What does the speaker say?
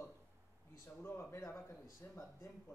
Gizaburua bera bakarrik zenbat denbora.